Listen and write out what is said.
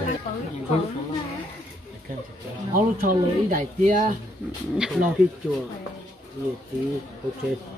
Ob lub tsho los ib daim tiab los pib cuam niam txiv hauv tsev.